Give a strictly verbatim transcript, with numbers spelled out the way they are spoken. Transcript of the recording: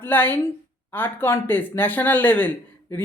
Line art contest national level.